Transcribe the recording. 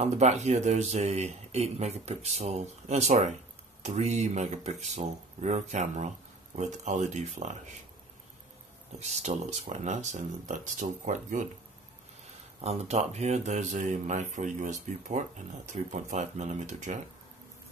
On the back here, there's a 8 megapixel, sorry, 3 megapixel rear camera with LED flash. It still looks quite nice, and that's still quite good. On the top here, there's a micro USB port and a 3.5 millimeter jack.